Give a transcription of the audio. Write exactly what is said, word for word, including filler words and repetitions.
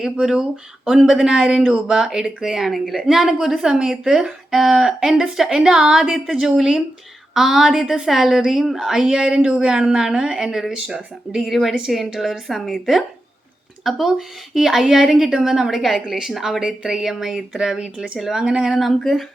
ഇപ്പോൾ ഒരു ഒൻപതിനായിരം രൂപ എടുക്കുകയാണെങ്കിൽ, ഞാനൊക്കെ ഒരു സമയത്ത് എന്റെ സ്റ്റ എന്റെ ആദ്യത്തെ ജോലിയും ആദ്യത്തെ സാലറിയും അയ്യായിരം രൂപയാണെന്നാണ് എന്റെ ഒരു വിശ്വാസം, ഡിഗ്രി പഠിച്ച് കഴിഞ്ഞിട്ടുള്ള ഒരു സമയത്ത്. അപ്പോൾ ഈ അയ്യായിരം കിട്ടുമ്പോൾ നമ്മുടെ കാൽക്കുലേഷൻ അവിടെ ഇത്ര E M I, ഇത്ര വീട്ടിലെ ചിലവ്, അങ്ങനെ അങ്ങനെ നമുക്ക്.